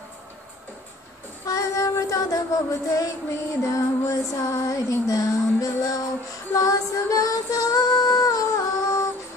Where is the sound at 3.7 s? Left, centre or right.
Left.